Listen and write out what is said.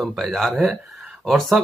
पैजार है और सब।